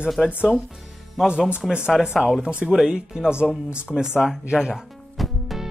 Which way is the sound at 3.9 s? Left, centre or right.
Centre.